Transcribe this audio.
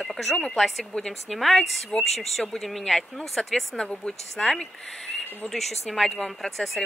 Покажу, мы пластик будем снимать, в общем, все будем менять. Ну, соответственно, вы будете с нами. Буду еще снимать вам процесс.